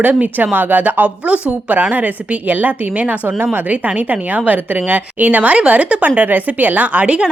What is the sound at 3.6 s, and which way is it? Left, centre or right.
A woman's voice, right.